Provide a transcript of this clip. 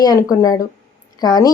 అనుకున్నాడు. కానీ.